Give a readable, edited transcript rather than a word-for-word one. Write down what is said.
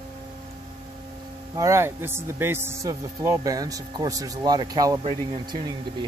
All right, this is the basis of the FlowBench. Of course, there's a lot of calibrating and tuning to be